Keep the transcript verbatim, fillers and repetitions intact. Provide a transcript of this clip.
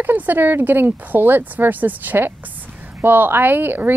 Considered getting pullets versus chicks? Well, I